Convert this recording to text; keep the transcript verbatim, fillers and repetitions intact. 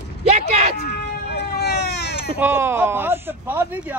ये कैच। बाहर बाहर नहीं गया।